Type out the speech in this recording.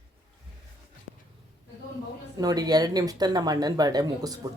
ನೋಡಿ, 2 ನಿಮಿಷದಲ್ಲಿ ನಮ್ಮ ಅಣ್ಣನ ಬರ್ಡೇ ಮುಗಿಸ್ಬಿಟ್ಟು.